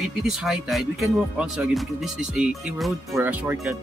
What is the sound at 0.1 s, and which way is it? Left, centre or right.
Speech, centre.